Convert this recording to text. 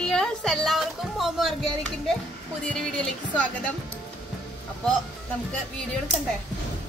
എല്ലാവർക്കും ഹോം ഓർഗാനിക്കിന്റെ പുതിയൊരു വീഡിയോയിലേക്ക് സ്വാഗതം. അപ്പോ നമുക്ക് വീഡിയോ എടുക്കണ്ടേ?